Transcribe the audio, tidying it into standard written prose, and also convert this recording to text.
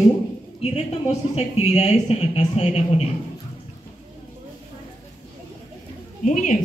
Y retomó sus actividades en la Casa de la Moneda. Muy en